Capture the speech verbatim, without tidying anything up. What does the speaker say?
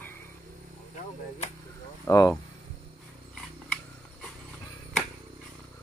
Oh.